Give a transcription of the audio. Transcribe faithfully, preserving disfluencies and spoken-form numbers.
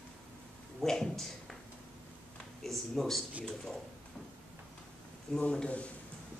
Wet is most beautiful. The moment of